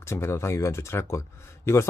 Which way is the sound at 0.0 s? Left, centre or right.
Left.